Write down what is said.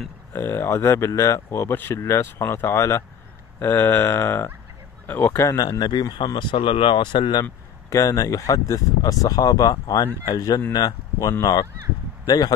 عذاب الله وبطش الله سبحانه وتعالى. وكان النبي محمد صلى الله عليه وسلم كان يحدث الصحابة عن الجنة والنار، لا.